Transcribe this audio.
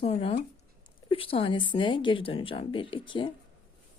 Sonra 3 tanesine geri döneceğim. 1, 2.